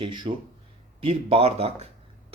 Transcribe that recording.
Şu. Bir bardak.